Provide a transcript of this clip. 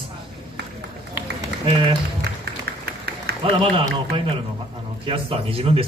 まだまだファイナルの気安さはにじむんです。